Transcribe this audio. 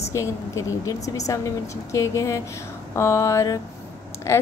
इसके इंग्रेडिएंट्स भी सामने मेंशन किए गए हैं और।